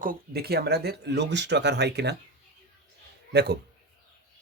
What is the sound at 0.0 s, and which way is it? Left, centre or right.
Speech, right.